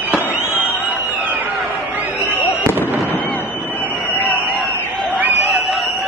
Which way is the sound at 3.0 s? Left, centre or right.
Centre.